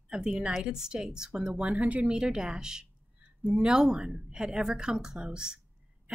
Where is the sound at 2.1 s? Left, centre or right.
Centre.